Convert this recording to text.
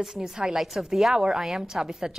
News highlights of the hour. I am Tabitha.